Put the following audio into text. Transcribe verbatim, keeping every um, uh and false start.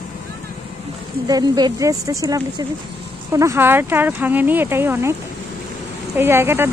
দেন bed রেস্টে ছিলাম কিছুদিন। কোনো হাড় টাড় ভাঙেনি, এটাই অনেক। এই জায়গাটা।